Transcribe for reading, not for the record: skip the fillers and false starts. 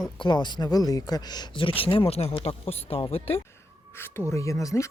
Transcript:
Класне, велике, зручне, можна його так поставити. Штори є на знижку.